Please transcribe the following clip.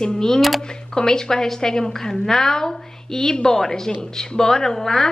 Sininho, comente com a hashtag AmoCanal e bora, gente, bora lá.